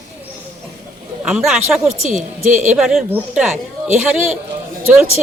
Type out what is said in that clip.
আমরা আশা করছি যে এবারের ভোটটা এহারে চলছে।